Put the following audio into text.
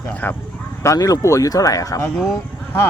ครับ ตอนนี้หลวงปู่อายุเท่าไหร่อะครับ อายุ